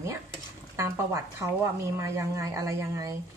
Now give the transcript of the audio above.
เนี้ยตามประวัติเขาอะมีมายังไงอะไรยังไง